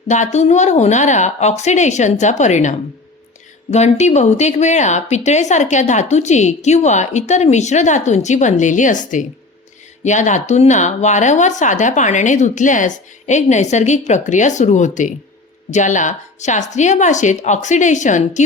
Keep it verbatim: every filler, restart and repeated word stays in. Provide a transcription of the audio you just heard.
धातूंवर होणारा ऑक्सिडेशनचा परिणाम. घंटी बहुतेक वेळा पितळेसारख्या धातूची किंवा इतर मिश्र धातूंची बनलेली असते. या धातूंना वारंवार साध्या पाण्याने धुतल्यास एक नैसर्गिक प्रक्रिया सुरू होते, ज्याला शास्त्रीय भाषेत ऑक्सिडेशन.